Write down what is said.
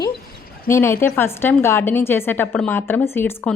నేనైతే first time gardening చేసేటప్పుడు మాత్రమే సీడ్స్.